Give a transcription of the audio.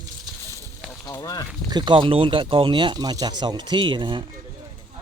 เอาเข้ามา คือกองนู้นกับกองเนี้ยมาจากสองที่นะฮะ